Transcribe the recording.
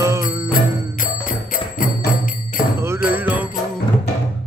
Hare Rama.